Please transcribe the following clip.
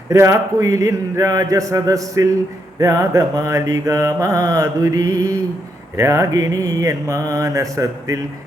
രാക്കുയിലിൻ രാജസദസ്സിൽ ragamalika Madhuri, രാഗിണിയൻ മാനസത്തിൽ.